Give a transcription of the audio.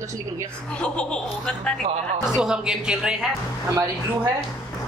से निकल गया। तो हम गेम खेल रहे हैं, हमारी क्रू है।